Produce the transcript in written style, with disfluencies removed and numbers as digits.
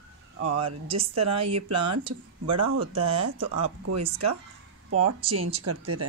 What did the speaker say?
और जिस तरह ये प्लांट बड़ा होता है तो आपको इसका पॉट चेंज करते रहना।